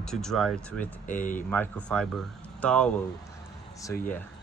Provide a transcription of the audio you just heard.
To dry it with a microfiber towel. So yeah.